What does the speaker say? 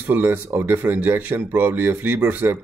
Usefulness of different injection, probably aflibercept.